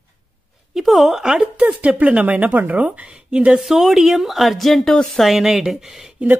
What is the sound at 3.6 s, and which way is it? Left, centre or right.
Speech, centre.